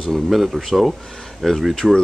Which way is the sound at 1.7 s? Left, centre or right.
Centre.